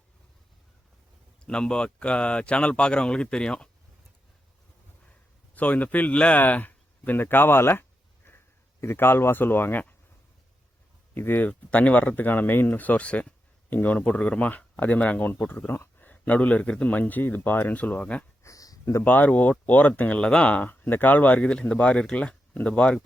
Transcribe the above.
நம்ம சேனல் பார்க்குறவங்களுக்கு தெரியும். ஸோ இந்த ஃபீல்டில் இந்த காவாவில் இது கால்வா சொல்லுவாங்க. இது தண்ணி வர்றதுக்கான மெயின் சோர்ஸு. இங்கே ஒன்று போட்டிருக்கிறோமா, அதே மாதிரி அங்கே ஒன்று போட்டிருக்கிறோம். நடுவில் இருக்கிறது மஞ்சி, இது பாருன்னு சொல்லுவாங்க. இந்த பார் ஓரத்துங்களில் தான் இந்த கால்வா இருக்குது. இந்த பார் இருக்குல்ல, இந்த பாருக்கு.